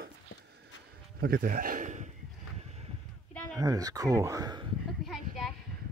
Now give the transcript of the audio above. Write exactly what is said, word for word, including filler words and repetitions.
Look at that. That is cool. Look behind you, Dad.